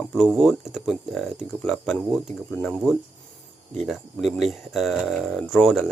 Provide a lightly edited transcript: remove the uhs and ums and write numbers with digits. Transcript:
40 volt ataupun 38 volt, 36 volt, dia dah boleh draw dalam.